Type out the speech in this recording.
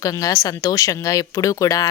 సుఖంగా సంతోషంగా ఎప్పుడూ కూడా.